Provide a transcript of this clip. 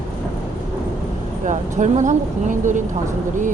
야, 젊은 한국 국민들인 당신들이.